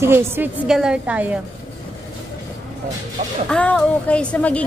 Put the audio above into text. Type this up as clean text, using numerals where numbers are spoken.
Sige, sweets galore tayo. Ah, okay. So, magiging